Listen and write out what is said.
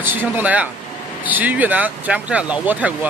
骑行东南亚，骑越南、柬埔寨、老挝、泰国。